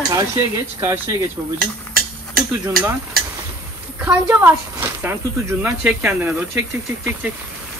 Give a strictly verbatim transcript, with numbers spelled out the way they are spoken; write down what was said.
Karşıya geç, karşıya geç babacığım. Tut ucundan. Kanca var. Sen tut ucundan, çek kendine doğru. Çek çek çek çek çek.